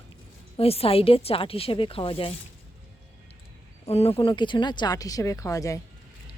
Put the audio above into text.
ওই সাইডে চাট হিসেবে খাওয়া যায়, অন্য কোনো কিছু না, চাট হিসেবে খাওয়া যায়।